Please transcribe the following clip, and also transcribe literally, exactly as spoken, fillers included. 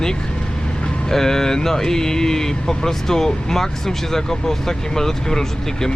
E, No i po prostu Maxum się zakopał z takim malutkim rozrzutnikiem.